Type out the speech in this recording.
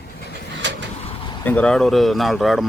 எங்கள் ராடு ஒரு 4 ராடு.